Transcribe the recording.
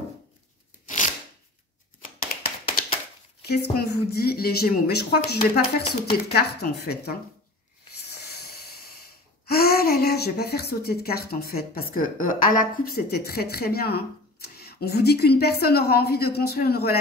Qu'est-ce qu'on vous dit, les Gémeaux? Mais je crois que je vais pas faire sauter de cartes, en fait. Hein. Ah là là, je vais pas faire sauter de cartes, en fait. Parce que à la coupe, c'était très, très bien. Hein. On vous dit qu'une personne aura envie de construire une relation.